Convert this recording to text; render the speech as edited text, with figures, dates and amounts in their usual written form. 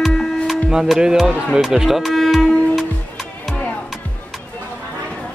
Man, they do, they all just move their stuff.